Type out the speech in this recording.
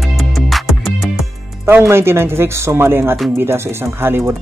Taong 1996, sumali ang ating bida sa isang Hollywood